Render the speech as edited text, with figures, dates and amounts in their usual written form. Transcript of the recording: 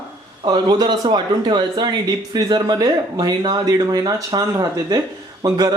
अगोदर असं वाटून ठेवायचं आणि डीप फ्रीझरमध्ये महिना दीड महिना छान राहते ते. मग गरज.